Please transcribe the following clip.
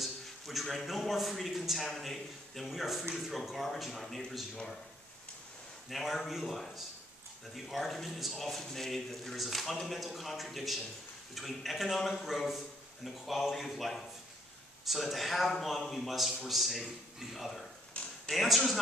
Which we are no more free to contaminate than we are free to throw garbage in our neighbor's yard. Now I realize that the argument is often made that there is a fundamental contradiction between economic growth and the quality of life, so that to have one, we must forsake the other. The answer is not.